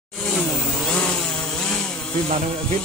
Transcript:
Filma nu.